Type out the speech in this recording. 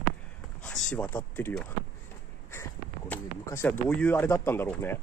橋渡ってるよ。これ昔はどういうあれだったんだろうね。